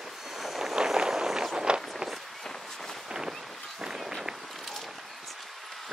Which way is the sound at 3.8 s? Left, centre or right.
Centre.